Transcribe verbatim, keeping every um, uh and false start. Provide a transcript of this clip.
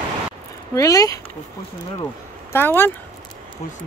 Really? What's poison nettle? That one? Poison.